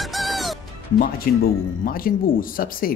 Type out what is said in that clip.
माजिन बू। माजिन बू सबसे